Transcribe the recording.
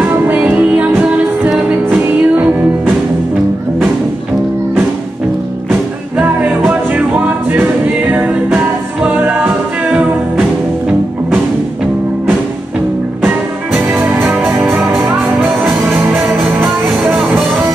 Way I'm gonna serve it to you. And that ain't what you want to hear, but that's what I'll do. And the feeling coming from my bones is like a